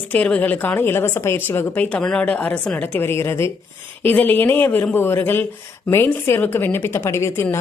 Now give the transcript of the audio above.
தேர்வுகளுக்கான இலவச பயிற்சி வகுப்பை தமிழ்நாடு அரசு நடத்தி வருகிறது. இதில் இணைய விரும்புபவர்கள் மெயின்ஸ் தேர்வுக்கு விண்ணப்பித்த படிவத்தின்.